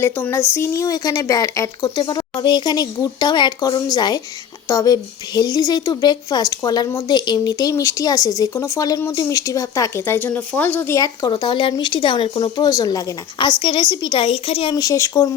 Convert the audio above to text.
তোমরা চিনিও এখানে অ্যাড করতে পারো, তবে এখানে গুড়টাও অ্যাড করন যায়। তবে হেলদি যেহেতু ব্রেকফাস্ট, কলার মধ্যে এমনিতেই মিষ্টি আসে, যে কোনো ফলের মধ্যে মিষ্টি ভাব থাকে, তাই জন্য ফল যদি অ্যাড করো তাহলে আর মিষ্টি দেওয়ানোর কোনো প্রয়োজন লাগে না। আজকের রেসিপিটা এখানে আমি শেষ করব।